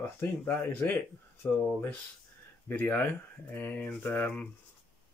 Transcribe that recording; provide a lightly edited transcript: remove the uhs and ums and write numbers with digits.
I think that is it for this video, and.